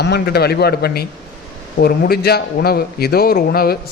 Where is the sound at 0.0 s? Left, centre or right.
Left.